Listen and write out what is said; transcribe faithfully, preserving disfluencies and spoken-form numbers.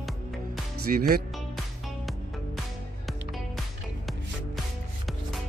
Zin hết.